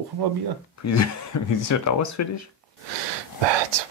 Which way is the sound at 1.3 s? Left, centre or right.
Left.